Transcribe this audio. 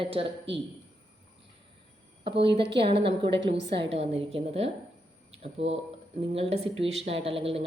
Letter E. അപ്പോൾ ഇതൊക്കെയാണ് നമുക്കിവിടെ ക്ലൂസായിട്ട് വന്നിരിക്കുന്നത്. അപ്പോൾ നിങ്ങളുടെ സിറ്റുവേഷനായിട്ട് അല്ലെങ്കിൽ.